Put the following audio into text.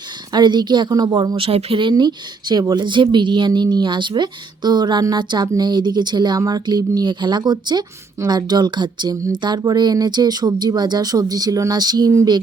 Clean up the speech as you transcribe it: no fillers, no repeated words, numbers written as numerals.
আর এদিকে এখনও বরমশাই ফেরেননি, সে বলেছে বিরিয়ানি নিয়ে আসবে, তো রান্নার চাপ নেই। এদিকে ছেলে আমার ক্লিপ নিয়ে খেলা করছে আর জল খাচ্ছে। তারপরে এনেছে সবজি বাজার, সবজি ছিল না, শিম।